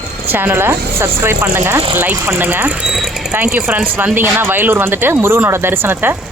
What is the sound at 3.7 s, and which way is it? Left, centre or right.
Speech, right.